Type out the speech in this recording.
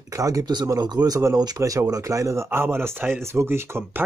Klar gibt es immer noch größere Lautsprecher oder kleinere, aber das Teil ist wirklich kompakt.